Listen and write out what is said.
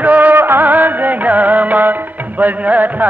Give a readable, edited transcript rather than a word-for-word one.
आँगनमा बज्न।